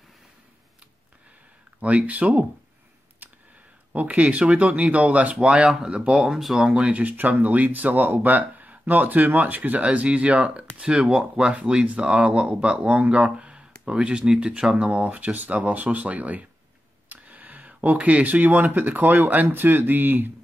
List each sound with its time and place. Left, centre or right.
1.8 s speech: right
3.2 s a sound: right
3.9 s speech: right
6.2 s speech: centre; by 20.2 s right